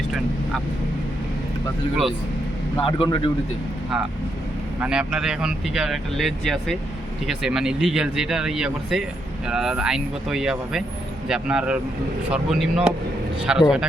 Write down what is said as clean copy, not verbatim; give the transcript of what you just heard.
Restaurant up. বাতিল করে দিব। মানে 8 ঘন্টা ডিউটিতে। হ্যাঁ, মানে আপনার এখন ঠিক আছে একটা লেজ যে আছে, ঠিক আছে, মানে লিগেল যেটা ইয়া করছে আর আইনগত ইয়া ভাবে যে আপনার সর্বনিম্ন 6.5।